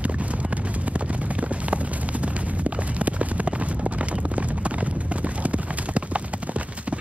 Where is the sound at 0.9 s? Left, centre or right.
Right.